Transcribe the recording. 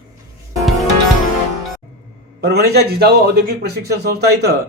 परभणीच्या जिजाऊ औद्योगिक प्रशिक्षण संस्था इथं.